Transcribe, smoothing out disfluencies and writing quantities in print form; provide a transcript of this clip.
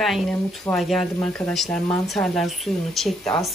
Ben yine mutfağa geldim arkadaşlar. Mantarlar suyunu çekti az.